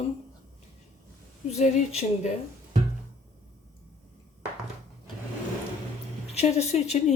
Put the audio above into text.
Üzeri içinde. İçerisi için.